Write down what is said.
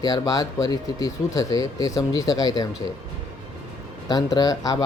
ત્યારબાદ પરિસ્થિતિ શું થશે તે સમજી શકાય તેમ છે. તંત્ર આ.